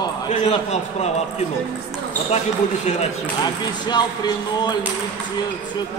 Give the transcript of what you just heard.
Я не напал справа, откинул. Вот так и будешь играть всю жизнь. Обещал 3-0, ну что.